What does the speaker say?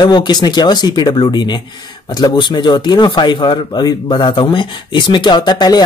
वो किसने किया हुआ? CPWD ने। मतलब उसमें जो होती है ना 5 आवर, अभी बताता हूं मैं। इसमें क्या होता है, पहले।